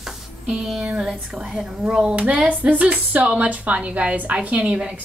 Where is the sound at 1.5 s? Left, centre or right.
Centre.